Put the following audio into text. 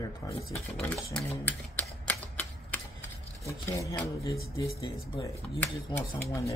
Third party situation. They can't handle this distance, but you just want someone.